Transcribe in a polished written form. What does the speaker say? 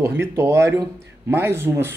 Dormitório, mais uma.